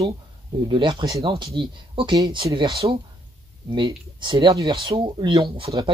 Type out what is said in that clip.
De l'ère précédente qui dit, ok, c'est le Verseau, mais c'est l'ère du Verseau Lion. Il ne faudrait pas.